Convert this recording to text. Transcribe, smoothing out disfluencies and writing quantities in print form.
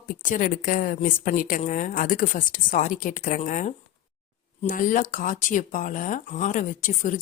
Picture எடுக்க miss பண்ணிட்டேங்க. அதுக்கு ஃபஸ்ட்டு சாரி கேட்டுக்கிறேங்க. நல்லா காய்ச்சிய பாலை ஆற வச்சு ஃப்ரிட்ஜ்.